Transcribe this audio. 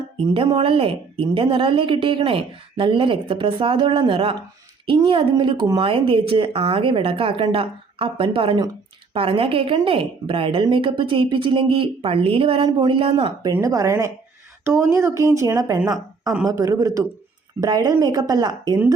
ഇന്റെ മോളല്ലേ, ഇന്റെ നിറല്ലേ കിട്ടിയേക്കണേ, നല്ല രക്തപ്രസാദമുള്ള നിറ. ഇനി അതുമ്മല് കുമ്മായം തേച്ച് ആകെ വിടക്കാക്കണ്ട, അപ്പൻ പറഞ്ഞു. പറഞ്ഞാ കേക്കണ്ടേ, ബ്രൈഡൽ മേക്കപ്പ് ചെയ്യിപ്പിച്ചില്ലെങ്കിൽ പള്ളിയിൽ വരാൻ പോണില്ലാന്നാ പെണ്ണ് പറയണേ. തോന്നിയതൊക്കെയും ചെയ്യണ പെണ്ണ, അമ്മ പെറുപിറുത്തു. ബ്രൈഡൽ മേക്കപ്പല്ല, എന്ത്.